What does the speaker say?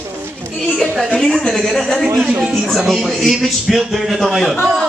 Iligan talaga. Iligan talaga. Nami-PBB teens ako. Image builder na to ngayon.